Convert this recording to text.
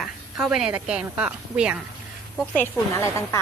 เข้าไปในตะแกรงแล้วก็เหวี่ยงพวกเศษฝุ่นอะไรต่างๆ